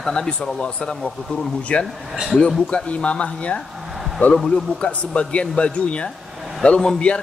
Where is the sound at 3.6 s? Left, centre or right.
Centre.